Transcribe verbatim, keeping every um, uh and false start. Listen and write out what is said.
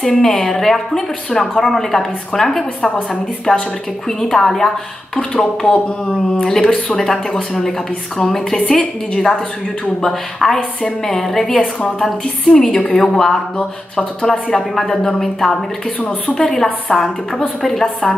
S M R alcune persone ancora non le capiscono, anche questa cosa mi dispiace perché qui in Italia purtroppo mh, le persone tante cose non le capiscono, mentre se digitate su YouTube A S M R vi escono tantissimi video che io guardo, soprattutto la sera prima di addormentarmi, perché sono super rilassanti, proprio super rilassanti.